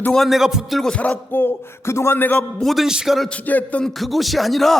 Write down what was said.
그동안 내가 붙들고 살았고 그동안 내가 모든 시간을 투자했던 그곳이 아니라.